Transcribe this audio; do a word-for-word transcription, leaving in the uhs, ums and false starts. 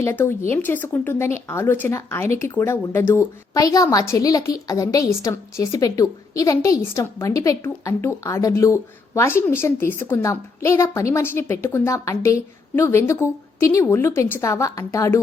పిల్లతో ఏం చేసుకుంటుందనే ఆలోచన ఆయనకి కూడా ఉండదు. పైగా మా చెల్లెలకి అదంటే ఇష్టం చేసిపెట్టు, ఇదంటే ఇష్టం వండిపెట్టు అంటూ ఆర్డర్లు. వాషింగ్ మిషన్ తీసుకుందాం లేదా పని మనిషిని పెట్టుకుందాం అంటే నువ్వెందుకు తిని ఒళ్ళు పెంచుతావా అంటాడు.